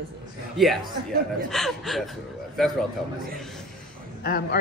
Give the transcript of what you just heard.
Yes, yeah, that's what it was. That's what I'll tell myself. Are